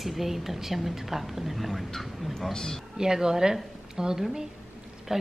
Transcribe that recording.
Se ver, então tinha muito papo, né? Muito. Muito. Nossa. E agora eu vou dormir. Espero.